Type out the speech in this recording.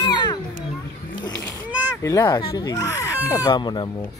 Et là, chérie, ça va mon amour.